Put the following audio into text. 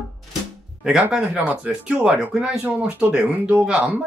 眼科医の平松です。今日は緑内障の人で運動があんま